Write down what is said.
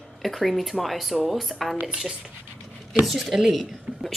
A creamy tomato sauce, and it's just elite.